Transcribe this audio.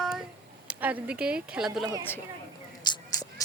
আর এদিকে খেলাধুলা হচ্ছে।